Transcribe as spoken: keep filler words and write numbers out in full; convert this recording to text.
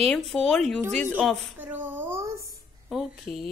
Name four uses of Rose. Okay.